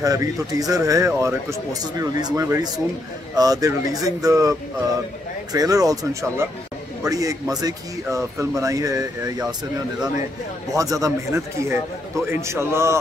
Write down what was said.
अभी तो टीज़र है और कुछ पोस्टर्स भी रिलीज़ हुए हैं। Very soon they releasing the trailer also इंशाल्लाह। बड़ी एक मज़े की फिल्म बनाई है यासिर ने और निदा ने, बहुत ज़्यादा मेहनत की है, तो इंशाल्लाह।